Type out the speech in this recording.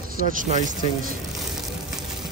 Such nice things.